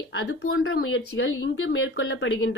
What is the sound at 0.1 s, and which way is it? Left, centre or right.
A woman's voice, left.